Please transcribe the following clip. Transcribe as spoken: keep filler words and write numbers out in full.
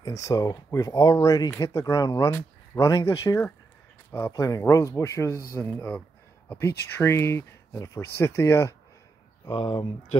And so we've already hit the ground run running this year, uh, planting rose bushes and uh, a peach tree and a forsythia. Um, just